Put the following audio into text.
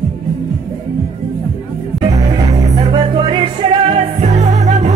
Sărbătoare și.